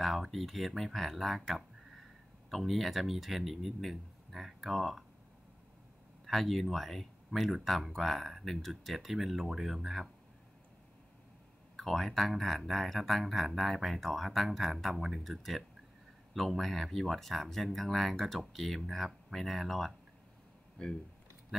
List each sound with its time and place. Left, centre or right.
0.0 s speech: centre
6.2 s speech: centre
11.7 s speech: centre
20.8 s speech: centre